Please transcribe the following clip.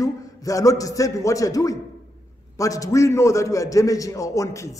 They are not disturbing what you're doing. But do we know that we are damaging our own kids?